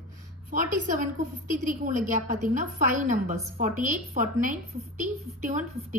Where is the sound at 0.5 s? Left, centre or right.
Right.